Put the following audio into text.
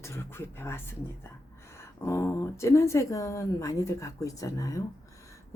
구입해 왔습니다. 진한 색은 많이들 갖고 있잖아요.